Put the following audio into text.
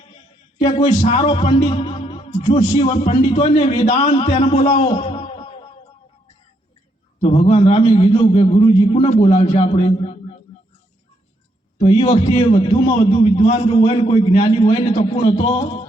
કે કોઈ સારો પંડિત, જોશી પંડિત હોય ને, વેદાંત, એને બોલાવો. તો ભગવાન રામે કીધું કે ગુરુજી, કોને બોલાવશે આપણે? તો એ વખતે વધુમાં વધુ વિદ્વાન જો હોય ને, કોઈ જ્ઞાની હોય ને, તો કોણ હતો?